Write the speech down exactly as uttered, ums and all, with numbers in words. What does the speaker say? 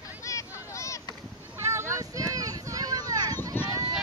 Yeah, Lucy! Stay with her!